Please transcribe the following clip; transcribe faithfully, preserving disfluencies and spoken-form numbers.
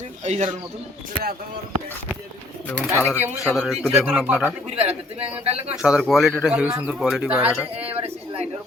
এই ধারের মতন। দেখুন সাদার, সাদার একটু দেখুন আপনারা, সাদার কোয়ালিটিটা হেভি সুন্দর কোয়ালিটি পায়রাটা।